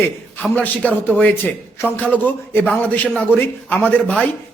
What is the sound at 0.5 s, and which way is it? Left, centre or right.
A man's voice, left.